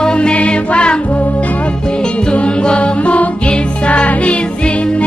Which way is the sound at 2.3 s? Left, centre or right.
Left.